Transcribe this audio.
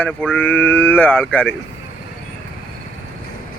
Full ആൾക്കാർ.